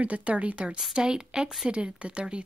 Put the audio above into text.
The 33rd state, exited the